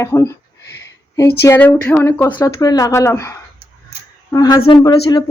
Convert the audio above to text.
এখন এই চেয়ারে উঠে অনেক কসরত করে লাগালাম। আমার হাজব্যান্ড বলেছিল।